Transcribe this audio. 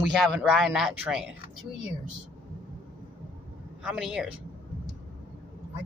We haven't ridden that train? 2 years. How many years? I